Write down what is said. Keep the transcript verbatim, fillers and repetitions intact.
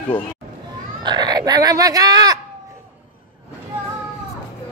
Go.